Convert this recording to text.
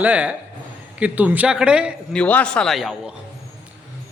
की तुमच्याकडे निवासाला यावं.